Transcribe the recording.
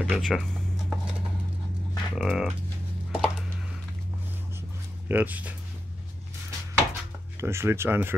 Geht schon. So, ja. Jetzt den Schlitz einfügen.